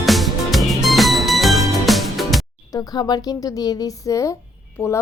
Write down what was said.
তো খাবার কিন্তু দিয়ে দিচ্ছে। পোলাও।